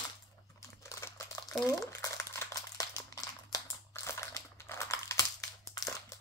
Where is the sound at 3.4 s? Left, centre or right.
Centre.